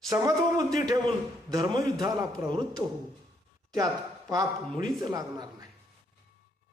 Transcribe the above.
समत्व बुद्धी ठेवून धर्मयुद्धाला प्रवृत्त हो, त्यात पाप मुळीच लागणार नाही.